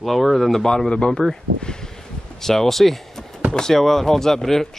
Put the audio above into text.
lower than the bottom of the bumper. So we'll see. We'll see how well it holds up, but it